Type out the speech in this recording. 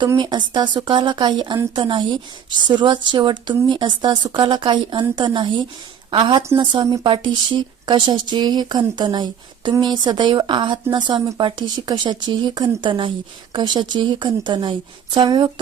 तुम्ही असता सुखाला काही अंत नाही. सुरुवात शेवट तुम्ही असता सुखाला काही अंत नाही. आहात ना स्वामी पाठीशी, कशाचीही खंत नाही. तुम्ही सदैव आहात ना स्वामी पाठीशी, कशाचीही खंत नाही, कशाचीही खंत नाही. स्वामी भक्त.